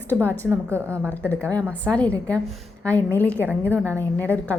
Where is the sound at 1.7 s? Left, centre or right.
Centre.